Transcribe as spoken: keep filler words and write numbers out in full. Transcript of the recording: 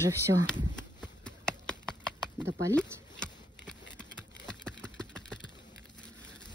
Уже все допалить.